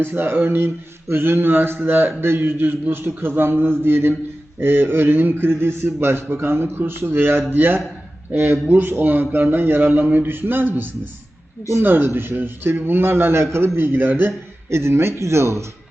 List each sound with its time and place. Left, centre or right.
0.0 s mantra: right
11.8 s speech: right
12.0 s mantra: right
13.7 s speech: right
14.7 s speech: right